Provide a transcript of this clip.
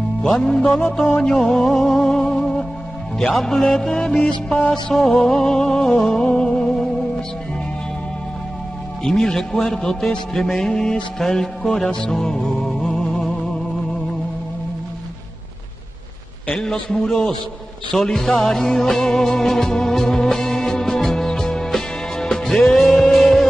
Cuando el otoño te hable de mis pasos y mi recuerdo te estremezca el corazón. En los muros solitarios de